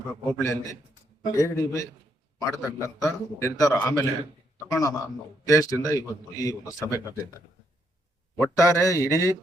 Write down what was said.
ಹೋಬಳಿಯಲ್ಲಿ ADB ಮಾಡ್ತಕ್ಕಂಥ ನಿರ್ಧಾರ ಆಮೇಲೆ ತಗೊಳ್ಳೋಣ ಅನ್ನೋ ಉದ್ದೇಶದಿಂದ ಇವತ್ತು ಈ ಒಂದು ಸಭೆ ಕರೆದಿದ್ದಾರೆ. ಒಟ್ಟಾರೆ ಇಡೀ.